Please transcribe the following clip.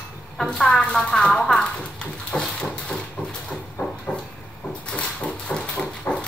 น้ำตาลมะพร้าวค่ะ